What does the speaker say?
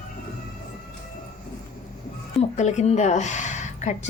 ముక్కల కింద కట్.